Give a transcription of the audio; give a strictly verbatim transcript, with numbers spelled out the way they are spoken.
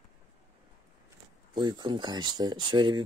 Uykum kaçtı. Şöyle bir